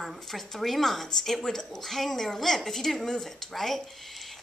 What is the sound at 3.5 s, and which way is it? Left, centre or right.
Speech, centre.